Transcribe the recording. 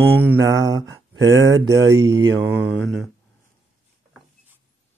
Na Padayon.